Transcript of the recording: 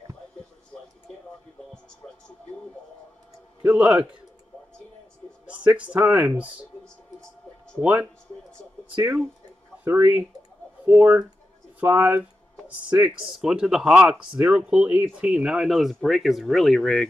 Good luck. 6 times. 1, 2, 3, 4, 5, 6. Going to the Hawks. 0 cool 18. Now I know this break is really rigged.